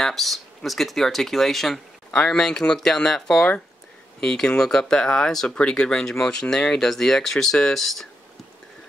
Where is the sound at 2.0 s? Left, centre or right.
Centre.